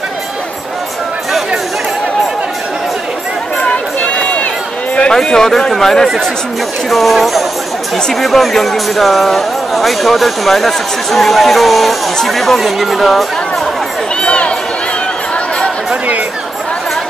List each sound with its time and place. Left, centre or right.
3.7 s run: left
5.1 s speech: centre
14.2 s run: left